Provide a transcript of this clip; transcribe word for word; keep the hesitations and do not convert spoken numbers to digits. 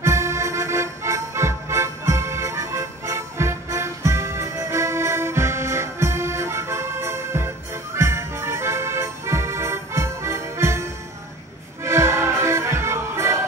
(no speech)